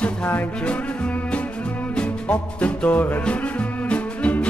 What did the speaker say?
Het haantje op de toren.